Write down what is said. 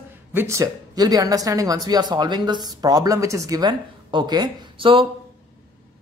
which you'll be understanding once we are solving this problem which is given. Okay, so